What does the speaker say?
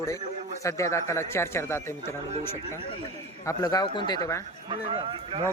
आहे. सध्या दाताला चार चार दात आहे मित्रांनो, बघू शकता. आपलं गाव कोणतं येतं बा?